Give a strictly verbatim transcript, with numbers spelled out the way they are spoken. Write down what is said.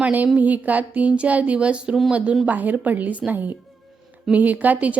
मिहिका तीन चार दिवस रूममधून बाहेर पडलीच नाही. मिहिका तिच्या.